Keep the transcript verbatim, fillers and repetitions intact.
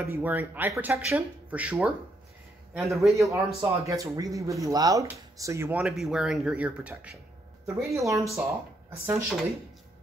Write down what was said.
Be wearing eye protection for sure. And the radial arm saw gets really, really loud, so you want to be wearing your ear protection. The radial arm saw essentially